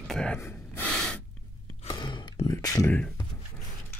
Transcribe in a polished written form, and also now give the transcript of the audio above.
Then, literally.